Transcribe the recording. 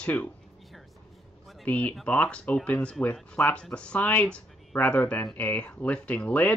2. The box opens with flaps at the sides rather than a lifting lid.